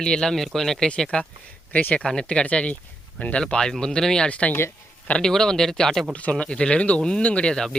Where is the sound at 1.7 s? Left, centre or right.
Left.